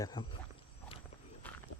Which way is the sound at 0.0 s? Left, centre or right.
Centre.